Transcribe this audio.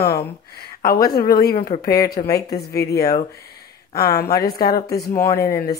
I wasn't really even prepared to make this video. I just got up this morning and the